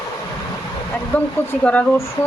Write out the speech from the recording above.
একদম কুচি করা রসুন।